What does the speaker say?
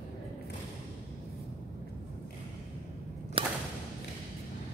(no speech)